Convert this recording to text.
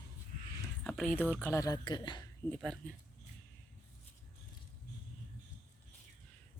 அப்புறம் இது ஒரு கலராக இருக்குது. இங்கே பாருங்கள்.